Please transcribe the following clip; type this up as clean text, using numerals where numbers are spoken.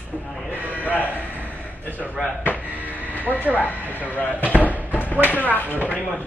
It's a wrap. It's a wrap. What's a wrap? It's a wrap. What's a wrap? We're pretty much